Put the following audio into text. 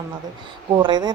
കുറേ നേരം.